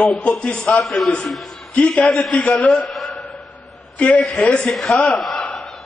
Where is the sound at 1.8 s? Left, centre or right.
Centre.